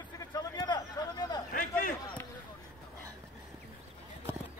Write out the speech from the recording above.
Çalım yeme, çalım yeme. Peki.